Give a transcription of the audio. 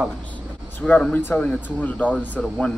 So we got them retailing at $200 instead of 190.